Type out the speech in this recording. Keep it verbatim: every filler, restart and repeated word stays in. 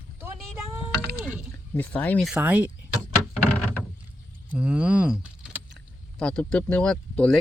ตัวนี้ได้ มีไซส์มีไซส์ อืม ต่อตึ๊บๆนึกว่าตัวเล็ก